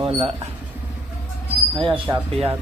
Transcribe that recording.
Wala. Ay, Shopee yata.